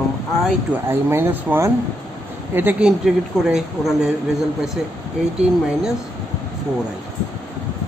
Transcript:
I to I minus 1। এটাকে integrate করে ওরা রেজাল্ট পাইছে 18 minus 4i।